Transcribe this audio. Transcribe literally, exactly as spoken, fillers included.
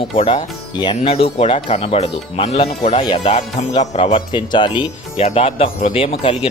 కూడా ఎన్నడూ కూడా కనబడదు. మనలను కూడా యథార్థంగా ప్రవర్తించాలి, యథార్థ హృదయం కలిగి.